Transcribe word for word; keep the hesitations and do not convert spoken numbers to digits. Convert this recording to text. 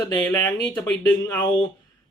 สน่ห์แรงนี่จะไปดึงเอา